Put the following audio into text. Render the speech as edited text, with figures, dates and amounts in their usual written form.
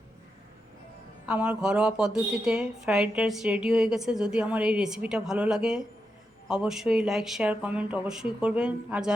আমার ঘরোয়া পদ্ধতিতে fried rice ready হয়ে গেছে। যদি আমার এই রেসিপিটা ভালো লাগে, অবশ্যই like, share, comment অবশ্যই করবেন। আর যারা